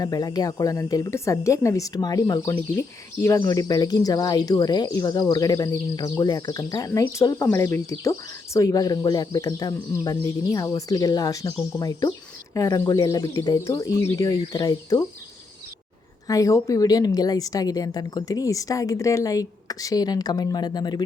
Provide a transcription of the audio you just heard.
ಬೆಳಗ್ಗೆ ಹಾಕೊಳ್ಳೋಣ ಅಂತ ಹೇಳ್ಬಿಟ್ಟು ಸದ್ಯಕ್ಕೆ ನಾವು ಇಷ್ಟು ಮಾಡಿ ಮಲ್ಕೊಂಡಿದ್ದೀವಿ. ಇವಾಗ ನೋಡಿ, ಬೆಳಗಿನ ಜಾವ 5:30. ಇವಾಗ ಹೊರಗಡೆ ಬಂದಿದ್ದೀನಿ ರಂಗೋಲಿ ಹಾಕೋಕ್ಕಂತ. ನೈಟ್ ಸ್ವಲ್ಪ ಮಳೆ ಬೀಳ್ತಿತ್ತು. ಸೊ ಇವಾಗ ರಂಗೋಲಿ ಹಾಕ್ಬೇಕಂತ ಬಂದಿದ್ದೀನಿ. ಆ ಹೊಸ್ಲಿಗೆಲ್ಲ ಅರ್ಶಿನ ಕುಂಕುಮ ಇಟ್ಟು ರಂಗೋಲಿ ಎಲ್ಲ ಬಿಟ್ಟಿದ್ದಾಯಿತು. ಈ ವಿಡಿಯೋ ಈ ಥರ ಇತ್ತು. I hope ಈ ವಿಡಿಯೋ ನಿಮಗೆಲ್ಲ ಇಷ್ಟ ಆಗಿದೆ ಅಂತ ಅನ್ಕೊತೀನಿ. ಇಷ್ಟ ಆಗಿದ್ದರೆ like, share and comment ಮಾಡೋದನ್ನ ಮರಿಬೇಡಿ.